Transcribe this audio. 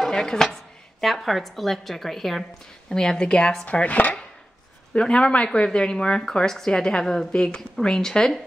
There, because that part's electric right here. And we have the gas part here. We don't have our microwave there anymore, of course, because we had to have a big range hood.